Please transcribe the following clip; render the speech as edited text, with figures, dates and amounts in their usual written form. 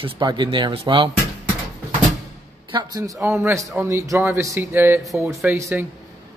Bag in there as well. Captain's armrest on the driver's seat there, forward facing.